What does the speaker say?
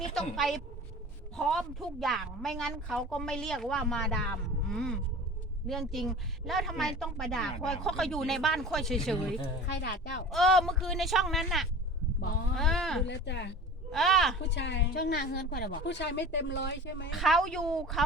นี่ต้องไปพร้อมทุกอย่าง ไม่งั้นเขาก็ไม่เรียกว่ามาดาม เรื่องจริง แล้วทำไมต้องไปด่าค่อย ค่อยก็อยู่ในบ้านค่อยเฉยๆ ใครด่าเจ้า เออ เมื่อคืนในช่องนั้นน่ะ อ๋อ เออ ดูแล้วจ้ะ เออ ผู้ชาย ช่วงหน้าเฮือนค่อยน่ะบอก ผู้ชายไม่เต็มร้อยใช่ไหม เขาอยู่เขา